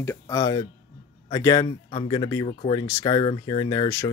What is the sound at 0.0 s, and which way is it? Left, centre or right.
Speech, centre.